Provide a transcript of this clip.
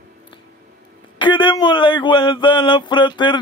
Queremos la igualdad, la fraternidad.